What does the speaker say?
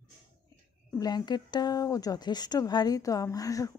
ব্ল্যাঙ্কেটটাও যথেষ্ট ভারী, তো আমার।